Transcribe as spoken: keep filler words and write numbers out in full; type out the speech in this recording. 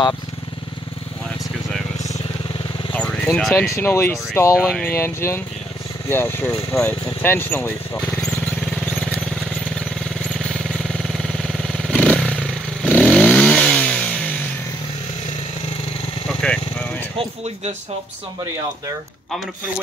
Well, that's because I was already dying. I was Intentionally already stalling the dying. engine? Yes. Yeah, sure, right. Intentionally stalling. Okay, well, anyway. Hopefully this helps somebody out there. I'm gonna put away.